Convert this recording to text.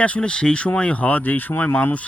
আসলে সেই সময় হওয়া যেই সময় মানুষ।